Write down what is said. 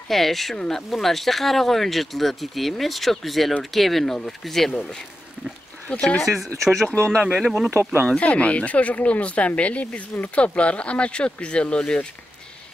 He, şunlar, bunlar işte kara koyuncukluğu dediğimiz çok güzel olur. Gevin olur, güzel olur. Bu da, Şimdi siz çocukluğundan beri bunu toplanız değil mi tabii anne? Çocukluğumuzdan beri biz bunu toplarız ama çok güzel oluyor.